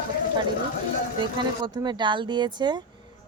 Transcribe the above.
করতে পারিনি। তো এখানে প্রথমে ডাল দিয়েছে।